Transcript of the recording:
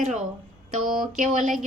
તો કેવો લાગ્યો?